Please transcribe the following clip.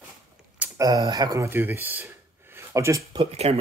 How can I do this? I'll just put the camera